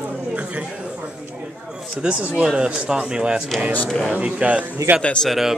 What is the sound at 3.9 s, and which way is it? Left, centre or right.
Speech, centre.